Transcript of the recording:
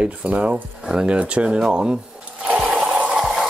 For now, and I'm going to turn it on.